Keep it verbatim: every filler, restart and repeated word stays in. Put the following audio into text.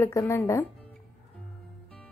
എടുക്കുന്നുണ്ട്.